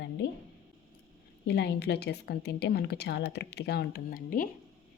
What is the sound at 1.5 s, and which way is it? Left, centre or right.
A woman's voice, left.